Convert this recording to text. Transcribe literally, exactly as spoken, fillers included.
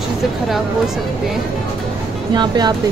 चीज़ें ख़राब हो सकते हैं। यहाँ पे आप देख।